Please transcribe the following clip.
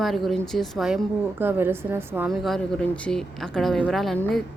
వారి గురించి, స్వయంభూగా వెలిసిన స్వామివారి గురించి అక్కడ వివరాలన్నీ.